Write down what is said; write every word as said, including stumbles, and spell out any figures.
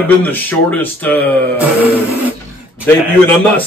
Have been the shortest uh, debut, and I'm not.